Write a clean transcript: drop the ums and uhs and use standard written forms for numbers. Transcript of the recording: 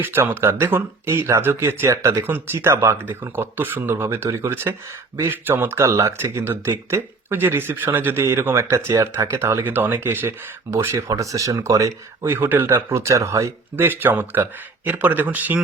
বেশ চমৎকার। দেখুন এই রাজকীয় চেয়ারটা দেখুন, চিতাবাঘ দেখুন কত সুন্দরভাবে তৈরি করেছে, বেশ চমৎকার লাগছে কিন্তু দেখতে। ওই যে রিসেপশনে যদি এরকম একটা চেয়ার থাকে তাহলে কিন্তু অনেকে এসে বসে ফটো সেশন করে, ওই হোটেলটার প্রচার হয়, বেশ চমৎকার। এরপরে দেখুন।